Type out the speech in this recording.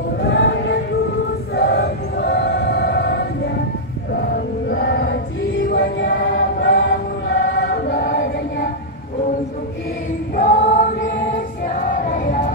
Rakyatku semuanya, bangunlah jiwanya, bangunlah badannya untuk Indonesia Raya.